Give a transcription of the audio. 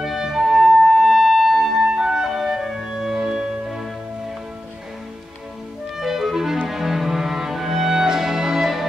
(no speech)